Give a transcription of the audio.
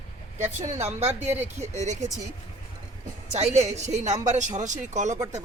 ক্যাপশনে নাম্বার দিয়ে রেখেছি, চাইলে সেই নাম্বারে সরাসরি কলও করতে।